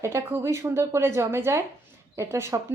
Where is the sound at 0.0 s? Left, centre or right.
Right.